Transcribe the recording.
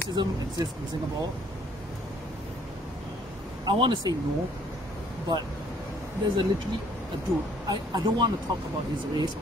Racism exists in Singapore? I want to say no, but there's literally a dude. I don't want to talk about his race.